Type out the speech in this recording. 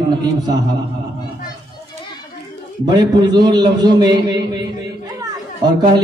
नकीब साहब बड़े पुरजोर लफ्ज़ों में और कह।